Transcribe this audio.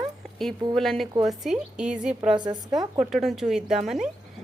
ఈ పువ్వులన్నీ కోసి ఈజీ ప్రాసెస్గా కుట్టడం చూయిద్దామని.